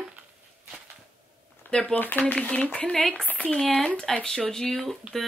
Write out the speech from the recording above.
They're both going to be getting kinetic sand. I've showed you the